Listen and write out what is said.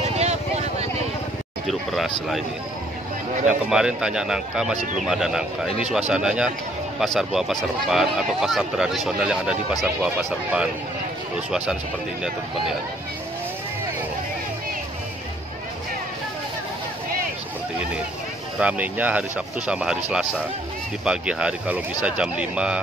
Jeruk peras lah ini. Yang kemarin tanya nangka masih belum ada nangka. Ini suasananya pasar buah Pasar Pan atau pasar tradisional yang ada di pasar buah Pasar Pan. Tuh, suasana seperti ini ya teman-teman ya. Seperti ini. Ramenya hari Sabtu sama hari Selasa di pagi hari, kalau bisa jam 5.